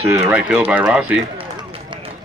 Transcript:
To right field by Rossi.